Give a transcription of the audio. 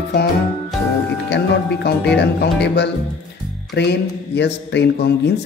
Form, so it can not be counted, uncountable. Train, yes, train को हम गिन।